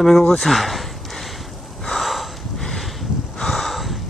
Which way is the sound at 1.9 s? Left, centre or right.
Centre.